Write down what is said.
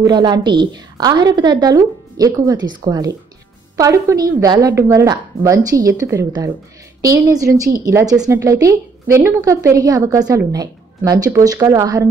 కూర లాంటి ఆహార పదార్థాలు ఎక్కువగా తీసుకోవాలి. పడుకుని వేలాడడం వలన మంచి ఎత్తు పెరుగుతారు. టీనేజ్ నుంచి ఇలా చేసినట్లయితే వెన్నుముక పెరిగే అవకాశాలు ఉన్నాయి. మంచి పోషకాలు ఆహారం.